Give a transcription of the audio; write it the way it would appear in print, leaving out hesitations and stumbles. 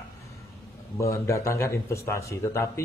mendatangkan investasi, tetapi